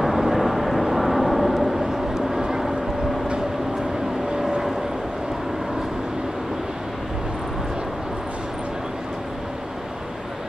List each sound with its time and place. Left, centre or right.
0.0 s vehicle: centre
2.1 s vehicle: centre